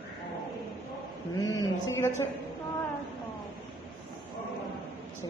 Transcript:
Sige, let's. Purple.